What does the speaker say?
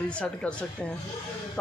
Reset कर सकते हैं।